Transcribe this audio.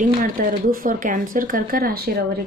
ಮಾಡ್ತಾ ಇರೋದು for cancer, ಕರ್ಕ ರಾಶಿರವರಿಗೆ.